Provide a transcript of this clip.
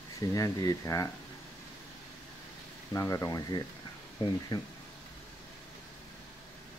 新年第一天，拿个东西，红瓶。